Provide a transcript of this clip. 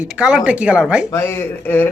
কালারটা কি কালার ভাই? ভাই।